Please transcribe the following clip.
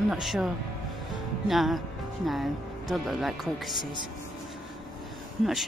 I'm not sure. No, don't look like crocuses. I'm not sure.